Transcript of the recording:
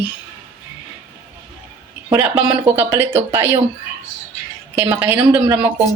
Wala pa man ko kapalit og payong. Kay makahinumdum ra man ko.